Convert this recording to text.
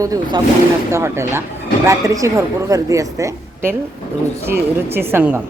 दिवसा कोणी नसतं हॉटेलला, रात्रीची भरपूर गर्दी असते. हॉटेल रुची रुची संगम.